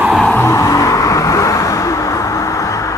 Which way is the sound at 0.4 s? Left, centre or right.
Left.